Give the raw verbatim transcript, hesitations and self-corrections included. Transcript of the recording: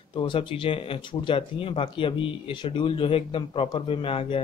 तो वो सब चीज़ें छूट जाती हैं। बाकी अभी शेड्यूल जो है एकदम प्रॉपर वे में आ गया है।